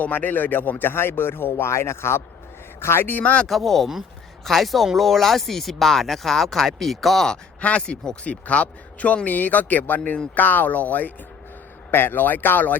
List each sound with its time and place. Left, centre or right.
0.0 s speech: left
3.4 s speech: centre
7.6 s speech: centre